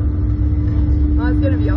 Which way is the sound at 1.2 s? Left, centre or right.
Left.